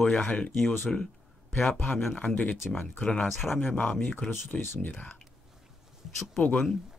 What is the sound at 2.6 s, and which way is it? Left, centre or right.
Speech, centre.